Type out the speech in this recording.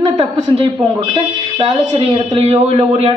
தப்பு செஞ்சால் இப்போ உங்ககிட்ட வேலை செய்கிற இடத்துலையோ இல்லை ஒரு